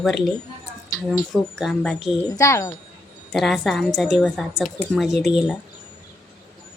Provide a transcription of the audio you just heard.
आवरले, अजून खूप काम बाकी आहे. जाळ. तर असा आमचा दिवस आजचा खूप मजेत गेला.